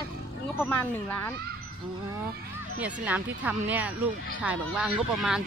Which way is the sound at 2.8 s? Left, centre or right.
Centre.